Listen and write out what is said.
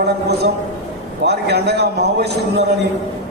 కోసం వారికి అండగా మావోయిస్టులు ఉన్నారని.